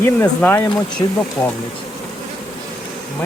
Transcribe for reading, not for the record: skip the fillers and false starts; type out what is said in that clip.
І не знаємо, чи доповнить. Ми